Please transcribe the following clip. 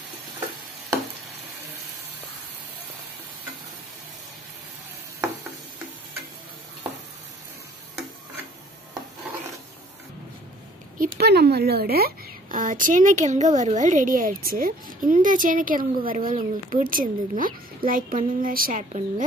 இப்போ நம்மளோட சேனைக்கிழங்கு வறுவல் ரெடி ஆயிடுச்சு. இந்த சேனைக்கிழங்கு வறுவல் உங்களுக்கு பிடிச்சிருந்ததுன்னா லைக் பண்ணுங்கள், ஷேர் பண்ணுங்கள்.